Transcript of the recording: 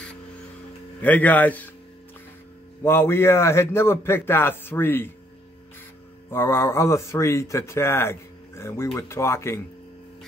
Hey guys. Well, we had never picked our three or our other three to tag, and we were talking.